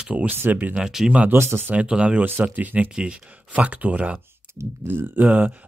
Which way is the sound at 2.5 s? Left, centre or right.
Right.